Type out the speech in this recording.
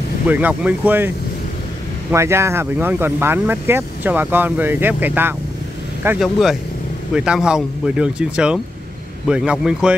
Bưởi Ngọc Minh Khuê. Ngoài ra Hà Bưởi Ngon còn bán mắt ghép cho bà con về ghép cải tạo các giống bưởi, bưởi Tam Hồng, bưởi đường chín sớm, bưởi Ngọc Minh Khuê.